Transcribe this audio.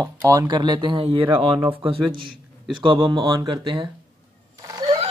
On कर लेते हैं। ये रहा ऑन ऑफ का स्विच, इसको अब हम ऑन करते हैं।